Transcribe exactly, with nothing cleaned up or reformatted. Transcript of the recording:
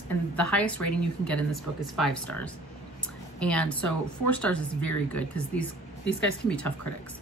And the highest rating you can get in this book is five stars. And so four stars is very good because these, these guys can be tough critics.